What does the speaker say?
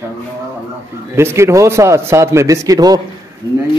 Biscuit हो साथ, साथ में बिस्किट हो? नहीं।